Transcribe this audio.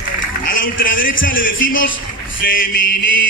A la ultraderecha le decimos feminismo.